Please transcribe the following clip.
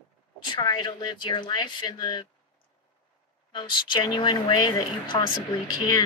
Try to live your life in the most genuine way that you possibly can.